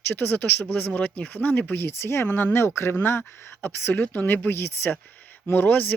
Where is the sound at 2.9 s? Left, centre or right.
Left.